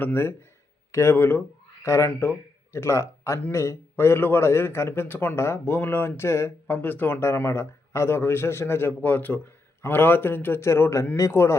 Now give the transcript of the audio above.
ఉంది. Cable, current ఇట్లా అన్ని వైర్లు కూడా ఏమి కనిపించకుండా భూమిలోంచే పంపిస్తూ ఉంటారన్నమాట. అదొక విశేషంగా చెప్పుకోవచ్చు. అమరావతి నుంచి వచ్చే రోడ్లు అన్నీ కూడా.